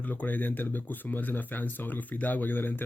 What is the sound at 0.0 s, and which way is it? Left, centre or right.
Speech, left.